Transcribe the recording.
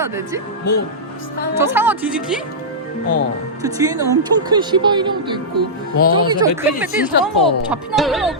해야 되지? 뭐 상어? 저 상어 뒤집기? 어. 저 뒤에는 엄청 큰 시바 인형도 있고. 와, 저기 저 큰 멧돼지 저런 거 잡히나?